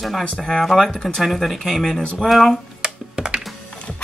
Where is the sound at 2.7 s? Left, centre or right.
Right.